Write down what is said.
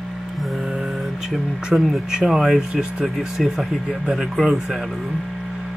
Trim the chives just to see if I could get better growth out of them.